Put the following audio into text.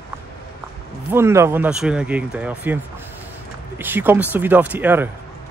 Wunderschöne Gegend, ey. Auf jeden Fall. Hier kommst du wieder auf die Erde.